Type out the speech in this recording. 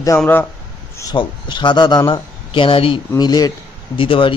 আমরা সাদা দানা, ক্যানারি, মিলেট দিতে পারি।